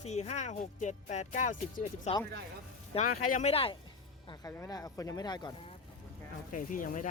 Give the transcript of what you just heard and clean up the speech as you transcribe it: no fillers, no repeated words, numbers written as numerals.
4 5 6 7 8 9 10 11 12 ไม่ได้ครับ ยังใครยังไม่ได้ใครยังไม่ได้เอาคนยังไม่ได้ก่อน โอเคพี่ยังไม่ได้